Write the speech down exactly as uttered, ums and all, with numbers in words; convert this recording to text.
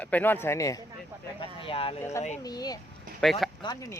ไปนอนไสนี่ ไปพัทยาเลย เจอกันพรุ่งนี้ ไป นอนอยู่นี่